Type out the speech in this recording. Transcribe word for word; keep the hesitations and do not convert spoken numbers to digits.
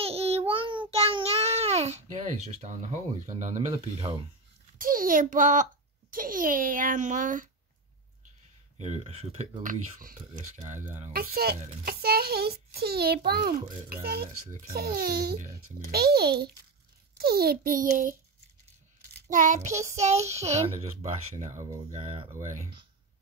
He won't down there. Yeah, he's just down the hole. He's gone down the millipede hole. T bot, T Emma. Here we go. Should we pick the leaf up at this guy's? I know I said, I said his T bomb. Put it right next to the camera so we can get it to move. B, T B. The piece of him. Kind of just bashing that other guy out of the way.